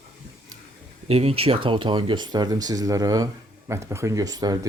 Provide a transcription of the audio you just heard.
Evin iki yataq otağını göstərdim sizlərə, mətbəxini göstərdim.